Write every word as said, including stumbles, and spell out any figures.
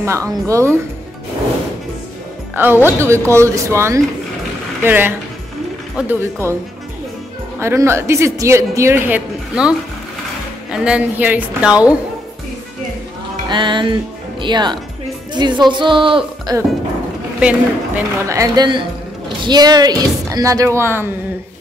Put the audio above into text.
My uncle. Uh, what do we call this one? There. What do we call? I don't know. This is deer, deer head, no? And then here is dao. And yeah, this is also a pen, pen wala. And then here is another one.